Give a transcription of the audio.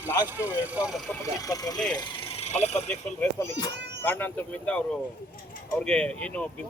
Last 2019-20ರಲ್ಲಿ taluk ಅಧ್ಯಕ್ಷರು ರೇಸಲ್ಲಿತ್ತು. ಕಾರಣಾಂತರಗಳಿಂದ ಅವ್ರಿಗೆ ಏನು.